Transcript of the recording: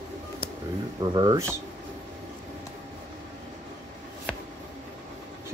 Reverse.